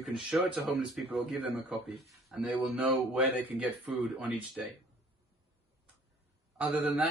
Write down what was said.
You can show it to homeless people or give them a copy, and they will know where they can get food on each day. Other than that,